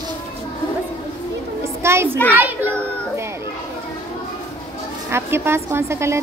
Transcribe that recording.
Sky blue. Very good. आपके पास कौन सा कलर?